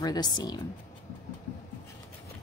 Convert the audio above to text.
the seam.